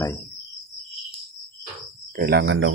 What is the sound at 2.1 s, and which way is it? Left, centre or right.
Speech, right.